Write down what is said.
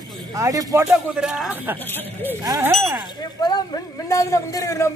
அடி போட்ட குதிரை. இப்பதான் மின்னாது நம்ம இங்க இருக்கிற.